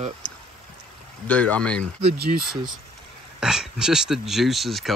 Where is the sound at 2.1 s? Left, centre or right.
Right.